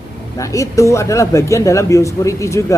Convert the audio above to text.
Nah, itu adalah bagian dalam biosecurity juga.